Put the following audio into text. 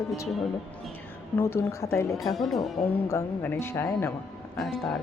কিছু হলো। নতুন খাতায় লেখা হলো ওম গং গণেশায় নমঃ। আর তার।